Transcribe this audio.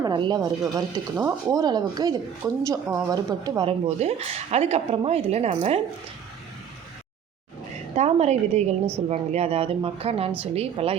நம்ம நல்லா வறுத்துக்கணும். ஓரளவுக்கு இது கொஞ்சம் வறுபட்டு வரும்போது அதுக்கப்புறமா இதில் நாம் தாமரை விதைகள்னு சொல்லுவாங்க இல்லையா, அதாவது மக்கானான்னு சொல்லி இப்போல்லாம்.